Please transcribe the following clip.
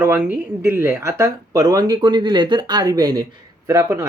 परवानगी दिलेली आहे. आता परवानगी कोणी दिली आहे? तर RBIने. तर आपण